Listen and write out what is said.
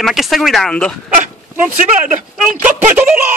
Ma che stai guidando? Non si vede! È un tappeto volante!